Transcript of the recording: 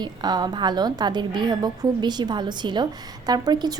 ভালো, তাদের বিহেভও খুব বেশি ভালো ছিল। তারপরে কিছু।